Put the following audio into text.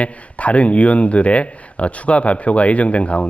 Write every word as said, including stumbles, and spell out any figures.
다른 위원들의 추가 발표가 예정된 가운데.